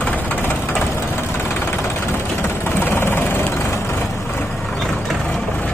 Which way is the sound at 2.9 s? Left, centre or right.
Left.